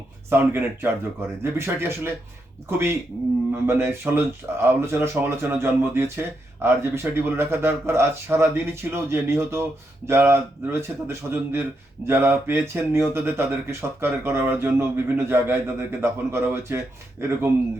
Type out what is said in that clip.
Sound grenade চার্জও করে। যে বিষয়টি আসলে খুবই মানে আলোচনা সমালোচনা জন্ম দিয়েছে। আর যে বিষয়টি বলে রাখা দরকার, আজ সারাদিনই ছিল যে নিহত যারা রয়েছে তাদের স্বজনদের যারা পেয়েছেন নিহতদের, তাদেরকে সৎকার করার জন্য বিভিন্ন জায়গায় তাদেরকে দাফন করা হয়েছে। এরকম।